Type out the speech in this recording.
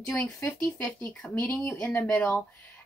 Doing 50-50, meeting you in the middle.